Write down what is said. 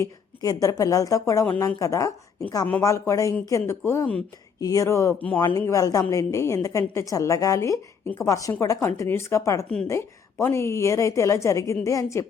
ఇంక ఇద్దరు పిల్లలతో కూడా ఉన్నాం కదా, ఇంకా అమ్మ వాళ్ళు కూడా ఇంకెందుకు ఇయర్ మార్నింగ్ వెళ్దాంలేండి, ఎందుకంటే చల్లగాలి, ఇంకా వర్షం కూడా కంటిన్యూస్గా పడుతుంది, పోనీ ఈ ఇయర్ అయితే ఎలా జరిగింది అని చెప్పి.